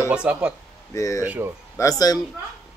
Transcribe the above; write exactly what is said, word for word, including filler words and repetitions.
What's up, what? Yeah. For sure. Last time.